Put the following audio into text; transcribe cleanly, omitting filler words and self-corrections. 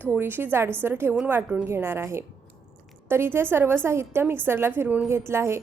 थोडीशी जाडसर ठेवून वाटून घेणार आहे. तर इथे सर्व साहित्य मिक्सरला फिरवून घेतलं आहे.